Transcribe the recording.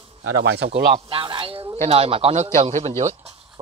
Ở đồng bằng sông Cửu Long, cái nơi mà có nước chân phía bên dưới.